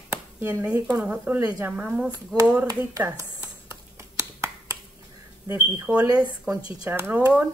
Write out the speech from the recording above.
Y en México nosotros les llamamos gorditas de frijoles con chicharrón.